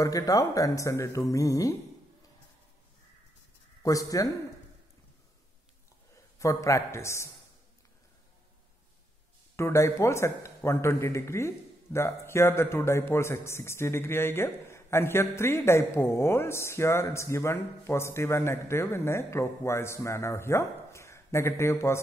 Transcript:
Work it out and send it to me. Question for practice. Two dipoles at 120 degree. Here the two dipoles at 60 degree I gave, and here three dipoles. Here it's given positive and negative in a clockwise manner here. Negative, positive.